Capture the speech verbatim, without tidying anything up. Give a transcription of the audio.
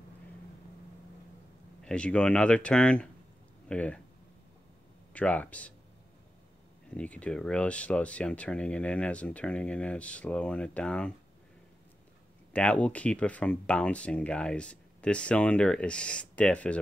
As you go another turn, look at it, drops. And you can do it really slow. See, I'm turning it in as I'm turning it in, slowing it down. That will keep it from bouncing, guys. This cylinder is stiff as a